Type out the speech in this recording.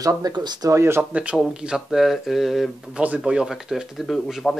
Żadne stroje, żadne czołgi, żadne wozy bojowe, które wtedy były używane.